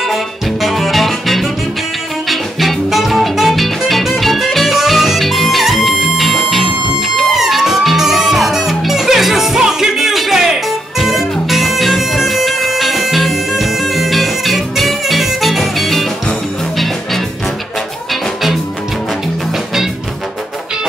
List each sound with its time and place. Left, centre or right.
0.1 s music: centre